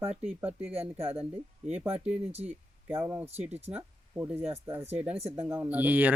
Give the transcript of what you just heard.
Party ఈ party కానీ కాదండి, ఏ పార్టీ నుంచి కేవలం ఒక సీట్ ఇచ్చినా పోటీ చేయడానికి సిద్ధంగా ఉన్నారు. ఈ.